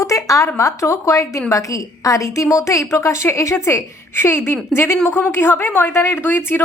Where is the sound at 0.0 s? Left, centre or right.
Left.